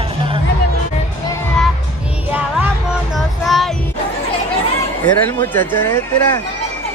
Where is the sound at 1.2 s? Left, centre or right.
Centre.